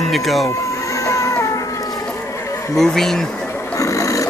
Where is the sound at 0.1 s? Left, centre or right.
Centre.